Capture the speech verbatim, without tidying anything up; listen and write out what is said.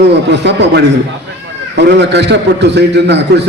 ಪ್ರಸ್ತಾಪ ಮಾಡಿದರು. ಅವರೆಲ್ಲ ಕಷ್ಟಪಟ್ಟು ಸೈಟನ್ನು ಕೊಡಿಸಿ.